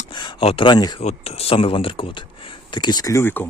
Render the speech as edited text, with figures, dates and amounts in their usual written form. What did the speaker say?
А от ранніх, от саме Вандеркот. Такий з клювиком.